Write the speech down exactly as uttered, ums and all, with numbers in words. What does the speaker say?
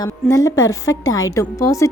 നല്ല പെർഫെക്റ്റ് ആയിട്ടും പോസിറ്റീവ്.